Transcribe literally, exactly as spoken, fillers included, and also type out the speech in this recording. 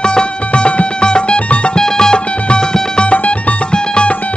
(no speech)